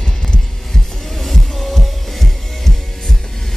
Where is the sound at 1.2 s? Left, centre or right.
Centre.